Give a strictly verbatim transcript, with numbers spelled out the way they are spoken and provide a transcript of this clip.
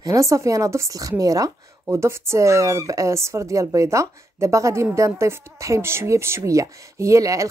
هنا صافي أنا ضفت الخميره وضفت صفر ديال البيضة. دابا غادي نبدا نضيف بالطحين بشوية بشوية. هي.